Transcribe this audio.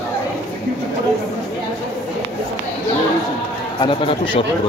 Anataka tu short bro.